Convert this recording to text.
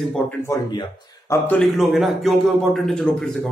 Important for India. अब तो लिख लोगे ना क्यों क्यों इंपॉर्टेंट है, चलो फिर से।